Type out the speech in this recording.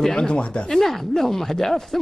عندهم أهداف. نعم، لهم أهداف.